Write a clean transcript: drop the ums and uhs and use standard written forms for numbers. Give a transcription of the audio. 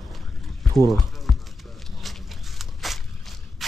Puro.